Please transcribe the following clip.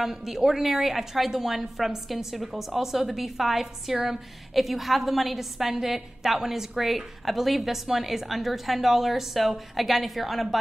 The Ordinary. I've tried the one from SkinCeuticals also, the B5 serum. If you have the money to spend it, that one is great. I believe this one is under $10. So again, if you're on a